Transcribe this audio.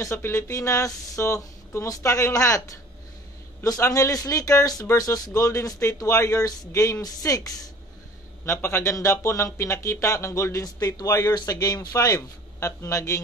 Sa Pilipinas. So, kumusta kayong lahat? Los Angeles Lakers versus Golden State Warriors Game 6. Napakaganda po ng pinakita ng Golden State Warriors sa Game 5 at naging